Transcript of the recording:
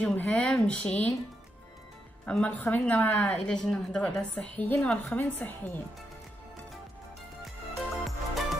مهمشين. اما الآخرين راه الا جينا نهضروا على الصحيين، راه الآخرين صحيين.